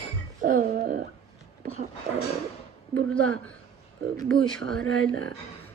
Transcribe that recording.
Burada bu işarələ.